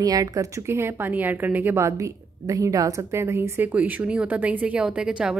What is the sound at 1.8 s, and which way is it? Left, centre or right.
A woman's voice, right.